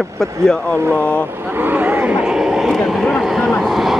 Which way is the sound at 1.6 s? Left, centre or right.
Right.